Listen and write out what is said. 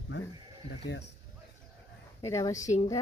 না? এটা ঠিক আছে। এটা আবার শিংটা।